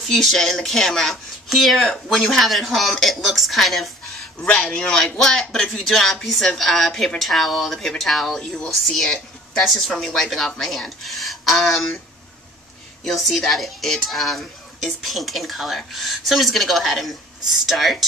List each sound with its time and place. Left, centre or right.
0.0 s speech: centre
4.1 s a sound: centre
4.5 s speech: centre
13.0 s speech: centre